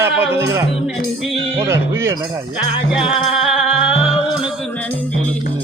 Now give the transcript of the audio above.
உனக்கு நன்றி. ராஜா உனக்கு நன்றி.